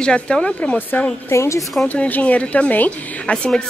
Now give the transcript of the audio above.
Já estão na promoção, tem desconto no dinheiro também, acima de